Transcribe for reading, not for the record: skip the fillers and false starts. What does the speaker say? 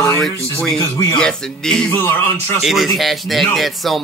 Rican queen. Because we are Yes, indeed. Evil or untrustworthy? It is hashtag No. That some.